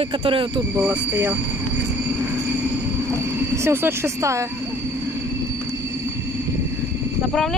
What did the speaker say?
Которая тут была, стояла. 706-я. Направление.